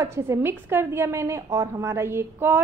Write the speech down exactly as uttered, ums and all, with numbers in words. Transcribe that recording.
अच्छे से मिक्स कर दिया मैंने और हमारा ये कॉर्न।